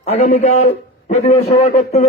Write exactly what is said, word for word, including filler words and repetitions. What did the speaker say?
আগামীকাল প্রতিবাদ সভা করতে।